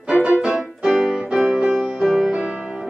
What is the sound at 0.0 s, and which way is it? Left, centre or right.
Music, right.